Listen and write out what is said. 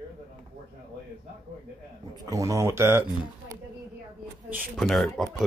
What's going on with that, and just put